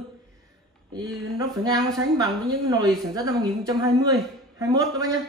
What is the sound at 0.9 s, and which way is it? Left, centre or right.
A woman's voice, centre.